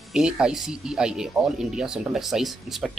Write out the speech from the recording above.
AICEIA All India Central Excise Inspector.